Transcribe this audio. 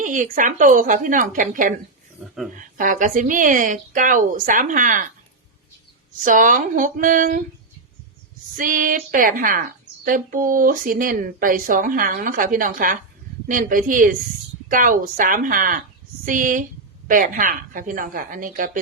อีกสามตัวค่ะพี่น้องแคนๆ ค่ะก็สิมี935 261 485แต่ปูสีเน้นไปสองหางนะคะ พี่น้องคะเน้นไปที่935 485ค่ะพี่น้องค่ะ อันนี้ก็เป็น